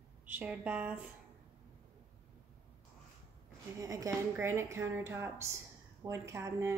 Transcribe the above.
Shared bath. Again, granite countertops, wood cabinet.